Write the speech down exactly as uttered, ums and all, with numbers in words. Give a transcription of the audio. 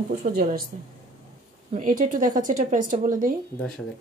পুষ্প জুয়েলার্সে। এটা একটু দেখাচ্ছি, এটা প্রাইসটা বলে দিই। দশ হাজার।